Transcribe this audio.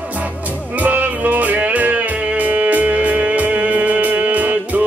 La gloria eres tú.